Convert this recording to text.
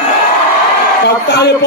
Pag tayo po